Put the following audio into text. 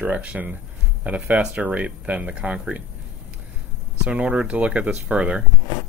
Direction at a faster rate than the concrete. So in order to look at this further,